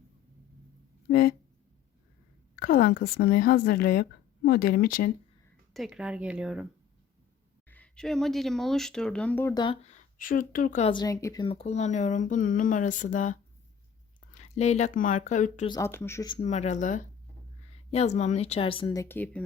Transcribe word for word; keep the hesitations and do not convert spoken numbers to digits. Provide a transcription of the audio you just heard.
Ve kalan kısmını hazırlayıp modelim için tekrar geliyorum. Şöyle modelimi oluşturdum. Burada şu turkuaz renk ipimi kullanıyorum. Bunun numarası da Leylak marka üç yüz altmış üç numaralı yazmamın içerisindeki ipim.